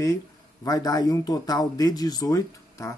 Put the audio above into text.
Vai dar aí um total de 18, tá?